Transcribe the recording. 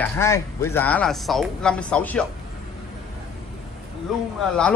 Hai với giá là 56 triệu. Lá.